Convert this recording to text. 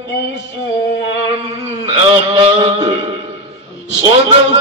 كفوا أحد. صدق.